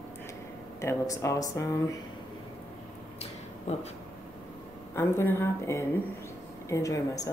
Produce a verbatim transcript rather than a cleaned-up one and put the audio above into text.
That looks awesome. Well, I'm gonna hop in, enjoy myself.